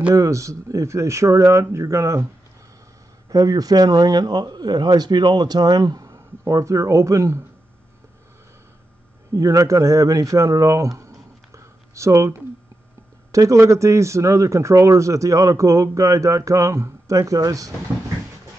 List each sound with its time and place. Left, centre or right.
0.1 s a man's voice: right
3.3 s speech: right
9.3 s a man's voice: right